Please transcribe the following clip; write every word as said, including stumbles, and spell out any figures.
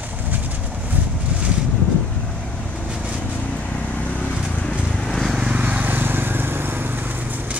(no speech)